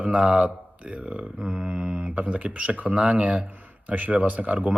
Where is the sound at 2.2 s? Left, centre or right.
Right.